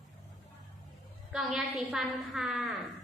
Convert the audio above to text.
กล่องยาสีฟันค่ะ